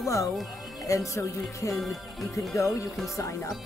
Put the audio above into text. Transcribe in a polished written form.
Below, and so you can go, you can sign up.